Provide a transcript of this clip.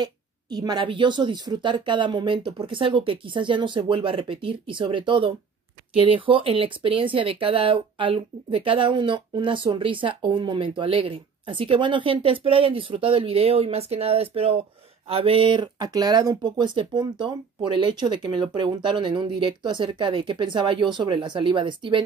Y maravilloso disfrutar cada momento, porque es algo que quizás ya no se vuelva a repetir y sobre todo que dejó en la experiencia de cada uno una sonrisa o un momento alegre. Así que bueno, gente, espero hayan disfrutado el video y más que nada espero haber aclarado un poco este punto por el hecho de que me lo preguntaron en un directo acerca de qué pensaba yo sobre la saliva de Steven.